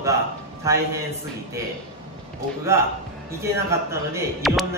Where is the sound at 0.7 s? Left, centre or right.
Centre.